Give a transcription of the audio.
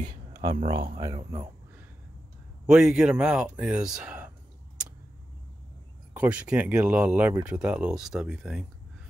I'm wrong, I don't know. The way you get them out is, of course, you can't get a lot of leverage with that little stubby thing.